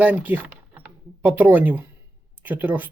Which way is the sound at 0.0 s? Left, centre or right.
Right.